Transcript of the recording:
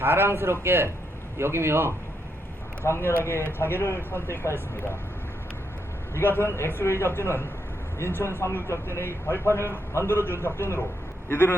자랑스럽게 여기며 장렬하게 자기를 선택하였습니다. 이 같은 엑스레이 작전은 인천 상륙작전의 발판을 만들어준 작전으로 이들은.